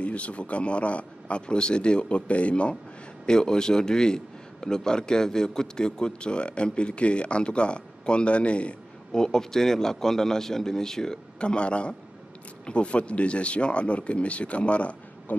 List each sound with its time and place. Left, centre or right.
0.0 s a man's voice: left
3.3 s a man's voice: centre
9.1 s a man's voice: centre; by 15.0 s left